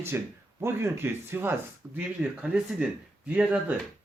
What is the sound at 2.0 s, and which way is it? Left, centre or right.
Speech, centre.